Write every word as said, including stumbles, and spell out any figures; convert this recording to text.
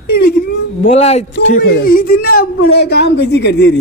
लेकिन बोला ठीक हो जाए। इतना बड़ा काम कैसे कर दे रही?